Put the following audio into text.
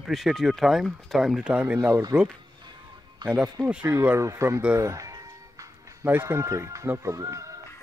Appreciate your time, time to time in our group. And of course, you are from the nice country, no problem.